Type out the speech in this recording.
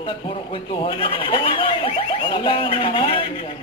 Puro kwentuhan lang yan. Oo nga eh. Wala naman.